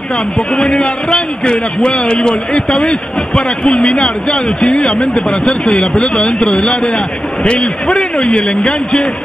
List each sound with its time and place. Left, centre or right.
0.7 s a man's voice: left